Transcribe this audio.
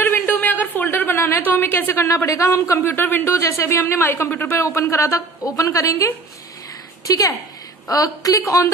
Window में अगर folder बनाना है तो हमें कैसे करना पड़ेगा, हम कंप्यूटर विंडो जैसे अभी हमने my computer पर ओपन करा था, ओपन करेंगे, ठीक है। Click on